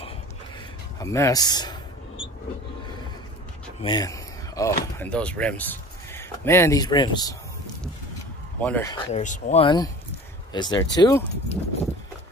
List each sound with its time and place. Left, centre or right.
0.9 s speech: centre
3.8 s a sound: centre
4.9 s speech: centre
8.5 s speech: centre
8.9 s speech: left